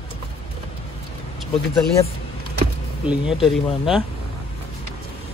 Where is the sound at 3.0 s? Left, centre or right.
Centre.